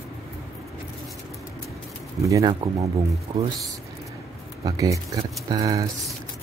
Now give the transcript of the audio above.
Kemudian aku mau bungkus pakai kertas.